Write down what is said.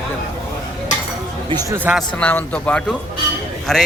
విష్ణు సహస్రనామంతో పాటు హరే.